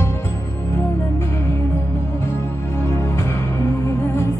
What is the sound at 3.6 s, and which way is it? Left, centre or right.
Music, left.